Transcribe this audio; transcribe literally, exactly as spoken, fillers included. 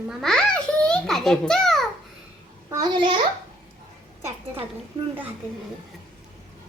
মামা হি কাজে মামা চলে গেল, চাটতে থাকলাম নুনটা হাতে নিয়ে।